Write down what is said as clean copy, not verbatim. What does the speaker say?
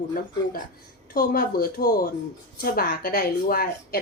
ญนำปู่ก็โทรมาเบอร์โทรฉบาก็ได้หรือว่าแอด